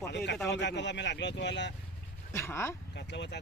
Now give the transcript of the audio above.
ಕೊಟ್ಟೆ ತಗೊಬೇಕು. ಆಮೇಲೆ ಅಗ್ಲೋತ್ವಲ್ಲ. ಹಾಂ. ಕತ್ಲ.